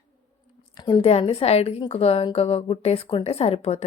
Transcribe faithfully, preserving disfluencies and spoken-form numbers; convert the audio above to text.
ఇంతే అండి. సైడ్కి ఇంకొక ఇంకొక కుట్టేసుకుంటే సరిపోతుంది.